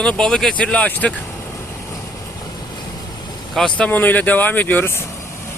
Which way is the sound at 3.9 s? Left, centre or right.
Left.